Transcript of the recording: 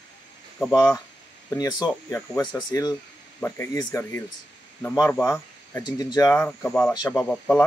Kaba pynïasoh ïa ka West Khasi Hills bad ka East Garo Hills. Namar ba ka jingjynjar kaba la shaba ba palat.